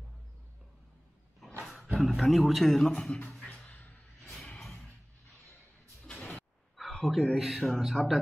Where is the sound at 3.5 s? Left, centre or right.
Left.